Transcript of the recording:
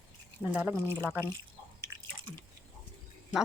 Nandalag naman bulakan.